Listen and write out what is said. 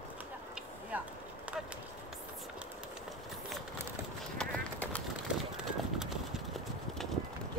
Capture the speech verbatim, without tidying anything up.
Ja.